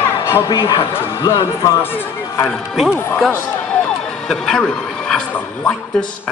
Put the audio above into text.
Hobby had to learn fast and be fast. The Peregrine has the lightness.